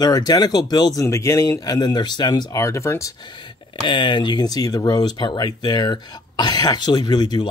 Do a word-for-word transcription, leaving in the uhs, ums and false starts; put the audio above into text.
They're identical builds in the beginning, and then their stems are different. And you can see the rose part right there. I actually really do